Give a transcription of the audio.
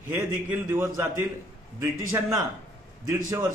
हे देखील दिवस जातील. ब्रिटिशांना 150 वर्ष.